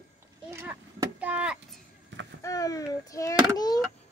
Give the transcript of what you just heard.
We got candy.